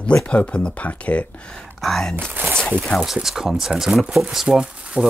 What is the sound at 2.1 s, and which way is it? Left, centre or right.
Speech, right.